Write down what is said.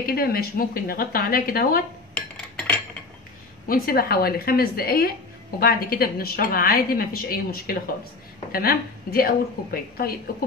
كده ماشي، ممكن نغطي عليها كده اهوت ونسيبها حوالي 5 دقايق، وبعد كده بنشربها عادي، مفيش اي مشكلة خالص. تمام، دي أول كوباية. طيب.